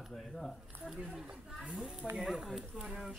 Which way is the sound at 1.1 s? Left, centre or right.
Centre.